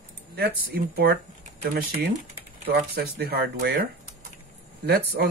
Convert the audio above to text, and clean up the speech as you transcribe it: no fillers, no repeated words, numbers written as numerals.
Let's import the machine to access the hardware. Let's